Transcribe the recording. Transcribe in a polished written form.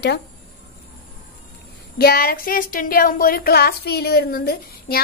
Galaxy S20 ആകുമ്പോൾ ഒരു class feel വരുന്നുണ്ട്. ഞാൻ.